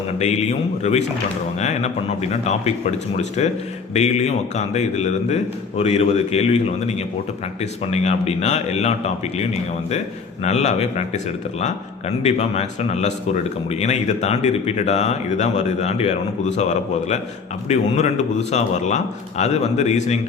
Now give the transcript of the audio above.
டெய்லியும் ரிவிஷன் பண்ணுறவங்க என்ன பண்ணணும் அப்படின்னா, டாபிக் படித்து முடிச்சுட்டு டெய்லியும் உட்காந்து இதிலிருந்து ஒரு 20 கேள்விகள் வந்து நீங்கள் போட்டு ப்ராக்டிஸ் பண்ணீங்க அப்படின்னா எல்லா டாப்பிக்லேயும் நீங்கள் வந்து நல்லாவே ப்ராக்டிஸ் எடுத்துடலாம். கண்டிப்பாக மேக்ஸில் நல்லா ஸ்கோர் எடுக்க முடியும். ஏன்னா இதை தாண்டி ரிப்பீட்டடாக இதுதான் வருது, இதை தாண்டி வேறு ஒன்றும் புதுசாக வரப்போதில்லை. அப்படி ஒன்று ரெண்டு புதுசாக வரலாம். அது வந்து ரீசனிங்.